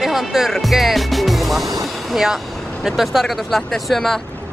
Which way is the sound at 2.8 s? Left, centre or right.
Centre.